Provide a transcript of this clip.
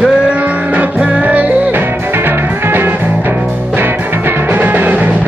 Doing okay.